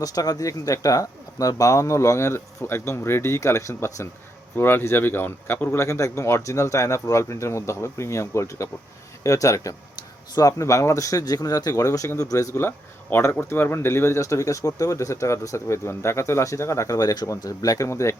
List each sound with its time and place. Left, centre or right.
0.0 s speech: left
9.9 s a sound: left
10.6 s speech: left